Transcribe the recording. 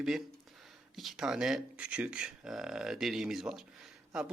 Gibi iki tane küçük deliğimiz var. Ha, bu